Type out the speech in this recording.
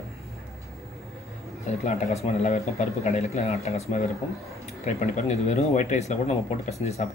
அதுக்கெலாம் அட்டகாசமாக நல்லாவே இருக்கும். பருப்பு கடையிலுக்குலாம் அட்டகாசமாகவே இருக்கும். ட்ரை பண்ணி பாருங்கள். இது வெறும் ஒயிட் ரைஸில் கூட நம்ம போட்டு பிசைஞ்சு சாப்பிடலாம்.